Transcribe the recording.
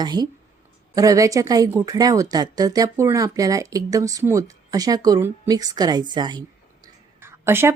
आहे. रव्याच्या काही गुठळ्या होतात, तर त्या पूर्ण आपल्याला एकदम स्मूथ अशा करून मिक्स करायचं आहे. अशा.